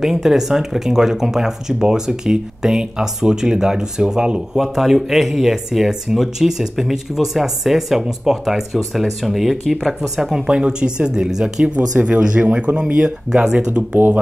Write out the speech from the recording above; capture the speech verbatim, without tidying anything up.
Bem interessante para quem gosta de acompanhar futebol, isso aqui tem a sua utilidade, o seu valor. O atalho R S S Notícias permite que você acesse alguns portais que eu selecionei aqui para que você acompanhe notícias deles. Aqui você vê o G um Economia, Gazeta do Povo.